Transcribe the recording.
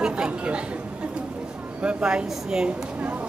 We thank you. Pèp ayisyen.